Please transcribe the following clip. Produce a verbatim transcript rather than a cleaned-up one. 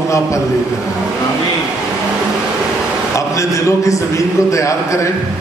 फल लेकर आए। अपने दिलों की ज़मीन को तैयार करें।